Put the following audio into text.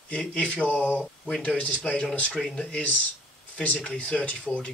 If your window is displayed on a screen that is physically 34